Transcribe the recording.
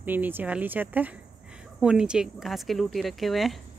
ये नीचे वाली छत है, वो नीचे घास के लूटे रखे हुए हैं।